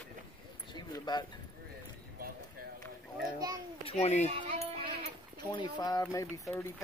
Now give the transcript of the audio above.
She was about 20, 25, maybe 30.